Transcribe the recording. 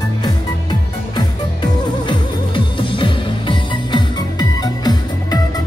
(no speech)